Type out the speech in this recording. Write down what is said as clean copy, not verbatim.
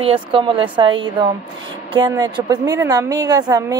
Días, ¿cómo les ha ido? ¿Qué han hecho? Pues miren, amigas, amigos.